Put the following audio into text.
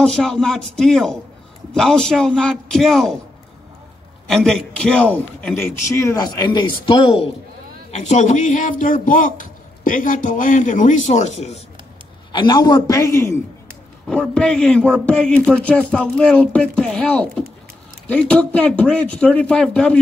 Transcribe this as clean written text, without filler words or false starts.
Shalt not steal. Thou shalt not kill. And they killed and they cheated us and they stole. And so we have their book. They got the land and resources. And now we're begging. We're begging. We're begging for just a little bit to help. They took that bridge, 35W.